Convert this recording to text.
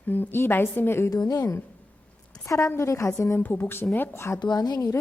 이 말씀의 의도는 사람들이 가지는 보복심의 과도한 행위를